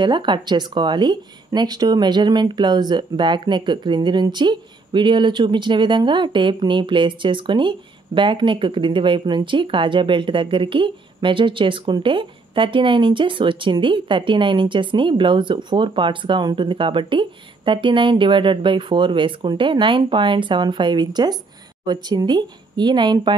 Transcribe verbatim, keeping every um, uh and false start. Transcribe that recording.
ఇలా కట్ చేసుకోవాలి. Next measurement blouse back neck క్రింది నుంచి వీడియోలో చూపించిన విధంగా టేప్ని ప్లేస్ చేసుకుని బ్యాక్ నెక్ క్రింది వైపు నుంచి కాజా బెల్ట్ దగ్గరికి మెజర్ చేసుకుంటే thirty nine inches వచ్చింది. థర్టీ నైన్ ఇంచెస్ని బ్లౌజ్ ఫోర్ పార్ట్స్గా ఉంటుంది కాబట్టి thirty nine divided by four వేసుకుంటే nine point seven five inches వచ్చింది. ఈ నైన్ పాయింట్